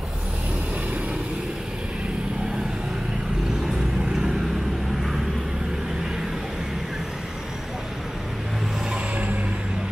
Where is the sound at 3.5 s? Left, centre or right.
Centre.